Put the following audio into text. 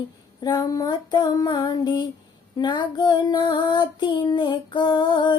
રમત માંડી, નાગનાથીને.